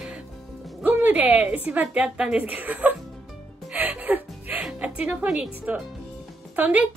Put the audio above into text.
ゴムで縛ってあったんですけどあっちの方にちょっと飛んでっ